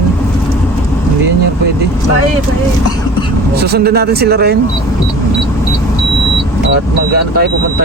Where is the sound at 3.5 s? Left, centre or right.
Right.